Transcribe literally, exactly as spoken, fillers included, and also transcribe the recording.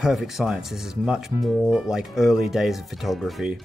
Perfect science. This is much more like early days of photography.